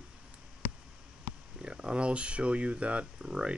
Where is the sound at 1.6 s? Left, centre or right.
Right.